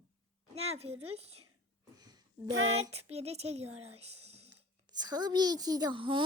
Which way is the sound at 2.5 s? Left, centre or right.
Right.